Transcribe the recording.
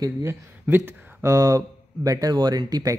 के लिए with better warranty package.